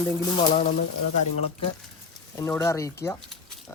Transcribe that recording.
എന്തെങ്കിലും വളമാണെന്ന കാര്യങ്ങളൊക്കെ എന്നോട് അറിയിക്കുക.